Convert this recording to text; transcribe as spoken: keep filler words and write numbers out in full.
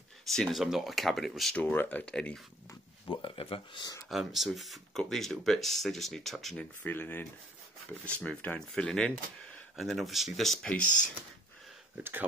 Seeing as I'm not a cabinet restorer at any whatever. Um, so we've got these little bits, they just need touching in, filling in, a bit of a smooth down, filling in. And then obviously this piece had come.